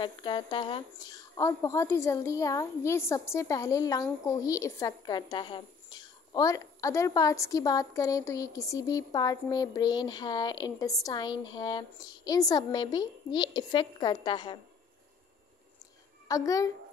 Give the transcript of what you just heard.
करता है और बहुत ही जल्दी या ये सबसे पहले लंग को ही इफ़ेक्ट करता है। और अदर पार्ट्स की बात करें तो ये किसी भी पार्ट में, ब्रेन है, इंटेस्टाइन है, इन सब में भी ये इफ़ेक्ट करता है। अगर।